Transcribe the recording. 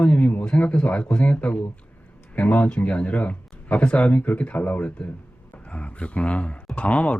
사모님이 뭐 생각해서 아 고생했다고 100만 원 준 게 아니라 앞에 사람이 그렇게 달라고 그랬대요. 아, 그랬구나. 강화마루.